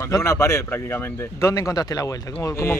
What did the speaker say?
Contra una pared prácticamente. ¿Dónde encontraste la vuelta? ¿Cómo